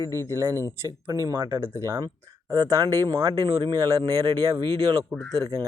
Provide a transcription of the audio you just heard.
டீட்டெயிலாக நீங்கள் செக் பண்ணி மாட்டை எடுத்துக்கலாம். அதை தாண்டி மாட்டின் உரிமையாளர் நேரடியாக வீடியோவில் கொடுத்துருக்குங்க.